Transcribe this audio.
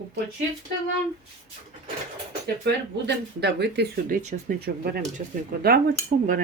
Почистила. Тепер будемо давити сюди чесничок. Беремо чесникодавочку, беремо.